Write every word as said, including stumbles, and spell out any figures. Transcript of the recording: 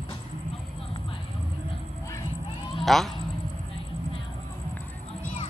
Đó.